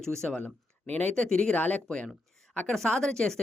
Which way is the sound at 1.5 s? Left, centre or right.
Left.